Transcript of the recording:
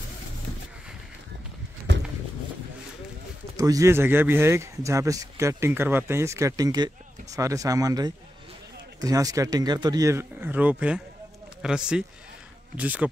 तो ये जगह भी है एक जहाँ पे स्केटिंग करवाते हैं, स्केटिंग के सारे सामान रहे, तो यहाँ स्केटिंग कर। तो ये रोप है, रस्सी, जिसको।